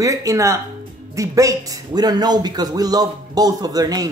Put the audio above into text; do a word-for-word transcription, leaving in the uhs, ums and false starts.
We're in a debate. We don't know because we love both of their names.